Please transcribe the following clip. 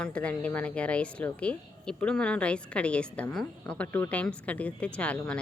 ఉంటుందండి మనకి రైస్లోకి. ఇప్పుడు మనం రైస్ కడిగేస్తాము. ఒక 2 టైమ్స్ కడిగితే చాలు మనకి.